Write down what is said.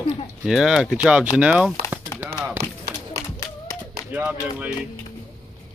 Yeah, good job, Janelle. Good job. Good job, young lady.